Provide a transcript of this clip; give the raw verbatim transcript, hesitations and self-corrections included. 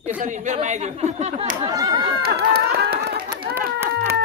यसरी मेरो माइजू।